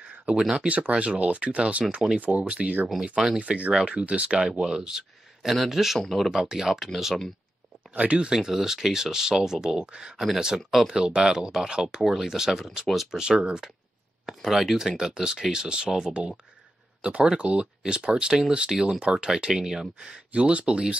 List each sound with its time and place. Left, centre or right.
0.4 s speech: centre
0.7 s speech: right
3.0 s speech: centre
3.3 s speech: right; by 6.3 s centre
6.3 s speech: centre
7.9 s speech: right
8.3 s speech: centre
10.9 s speech: centre
13.2 s speech: centre